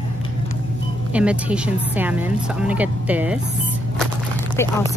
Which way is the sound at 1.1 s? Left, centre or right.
Centre.